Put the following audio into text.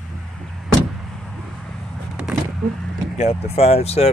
Got the 5.7.